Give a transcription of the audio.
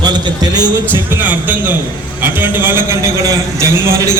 వాళ్ళకి తెలియవు, చెప్పినా అర్థం కావు. అటువంటి వాళ్ళకంటే కూడా జగన్మోహన్ రెడ్డి.